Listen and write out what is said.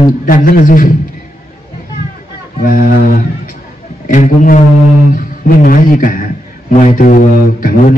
Đang rất là run và em cũng không biết nói gì cả ngoài từ cảm ơn.